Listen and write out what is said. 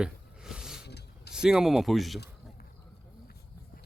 스윙 한 번만 보여주시죠.